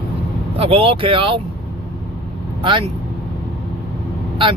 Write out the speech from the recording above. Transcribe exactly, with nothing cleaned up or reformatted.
Uh, well, okay, I'll, I'm, I'm